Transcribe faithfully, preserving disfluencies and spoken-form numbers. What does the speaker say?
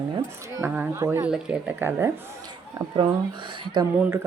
நான் கோயிலில் கேட்ட கதை. அப்புறம் மூன்று.